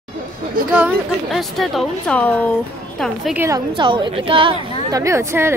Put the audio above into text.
而家咁 S 聽到咁就搭完飛機啦，咁就而家搭呢條車嚟。